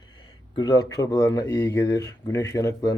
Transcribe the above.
Gözaltı torbalarına iyi gelir. Güneş yanıklarına.